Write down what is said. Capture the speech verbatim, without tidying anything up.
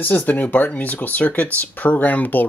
This is the new Barton Musical Circuits programmable